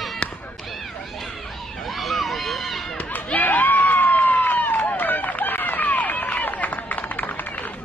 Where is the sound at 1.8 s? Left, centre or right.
Centre.